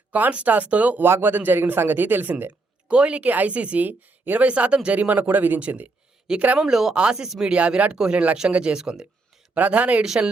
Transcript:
కాన్స్టాస్తో వాగ్వాదం జరిగిన సంగతి తెలిసిందే. కోహ్లీకి ఐసీసీ 20% జరిమానా కూడా విధించింది. ఈ క్రమంలో ఆసీస్ మీడియా విరాట్ కోహ్లీని లక్ష్యంగా చేసుకుంది. ప్రధాన ఎడిషన్.